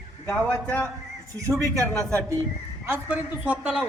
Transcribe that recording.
गावाच्या सुशोभीकरणासाठी आजपर्यंत स्वतःला.